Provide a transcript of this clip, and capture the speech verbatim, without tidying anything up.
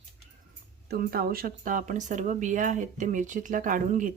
तुम्ही पाहू शकता, आपण सर्व बिया आहेत ते मिरचीतल्या काढून घेत.